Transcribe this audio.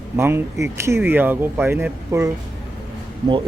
이 키위하고 파인애플 뭐.